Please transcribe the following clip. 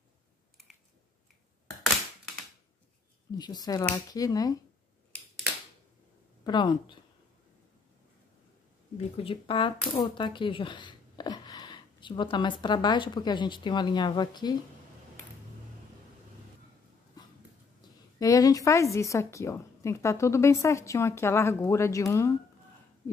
Deixa eu selar aqui, né? Pronto. Bico de pato, ou tá aqui já. Deixa eu botar mais pra baixo, porque a gente tem um alinhavo aqui. E aí, a gente faz isso aqui, ó. Tem que tá tudo bem certinho aqui, a largura de um.